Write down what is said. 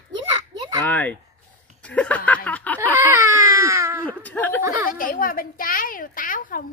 Dính à, dính à. Rồi. Nó chỉ qua bên trái rồi táo không.